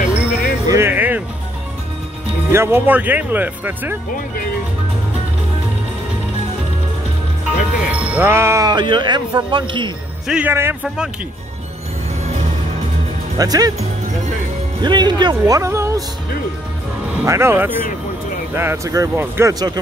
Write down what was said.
We need an M. You need an M. You got one more game left. That's it? Coin, baby. Right there. Ah, you're M for monkey. See, you got an M for monkey. That's it? That's it. You didn't even get one of those? Dude. I know. That's a great bonus. Good. So.